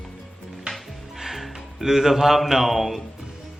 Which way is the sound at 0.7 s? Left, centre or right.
Centre.